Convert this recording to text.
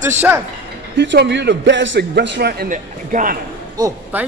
The chef, he told me you're the best restaurant in the Ghana. Oh, thank